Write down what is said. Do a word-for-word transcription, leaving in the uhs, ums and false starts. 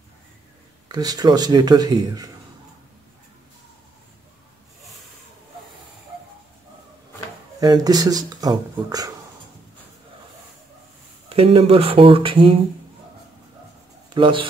Crystal oscillator here, and this is output. Pin number fourteen plus.